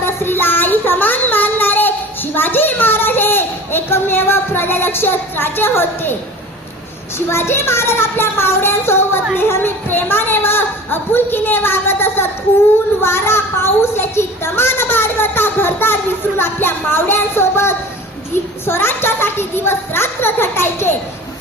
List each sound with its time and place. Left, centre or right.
0.0 s child singing: left
2.3 s speech: left
7.3 s a child's voice: left